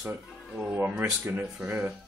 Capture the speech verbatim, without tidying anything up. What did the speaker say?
So, oh, I'm risking it for here.